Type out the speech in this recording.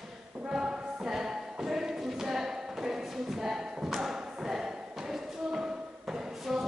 Rock, step, triple step, triple step, rock, step, triple, triple.